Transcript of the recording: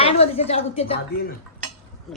കുത്തിച്ചാ.